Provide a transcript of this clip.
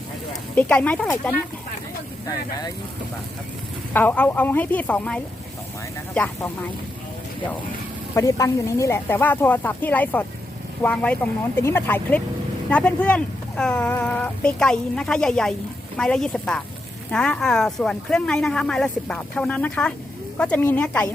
ปีกไก่ไม้เท่าไหร่จ๊ะเนี่ย ไก่ไม้ละ20 บาทครับ เอาให้พี่สองไม้ สองไม้นะครับ จ้ะสองไม้ เดี๋ยวพอดีตั้งอยู่ในนี่แหละ แต่ว่าโทรศัพท์ที่ไลฟ์สดวางไว้ตรงโน้นแต่นี้มาถ่ายคลิปนะเพื่อนๆปีกไก่นะคะ ใหญ่ๆ ไม้ละ20 บาทนะส่วนเครื่องในนะคะ ไม้ละ10 บาทเท่านั้นนะคะ ก็จะมีเนื้อไก่